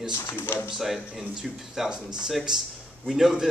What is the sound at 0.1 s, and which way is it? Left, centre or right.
Speech, left.